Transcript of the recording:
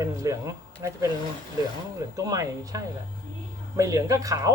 เป็นเหลืองน่าจะเป็นเหลืองเหลืองตัวใหม่ใช่แหละ ไม่เหลืองก็ขาว